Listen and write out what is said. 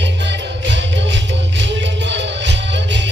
મારો વાલો ગોકુળમાં આવે.